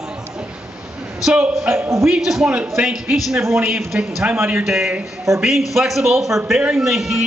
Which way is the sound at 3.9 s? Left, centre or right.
Right.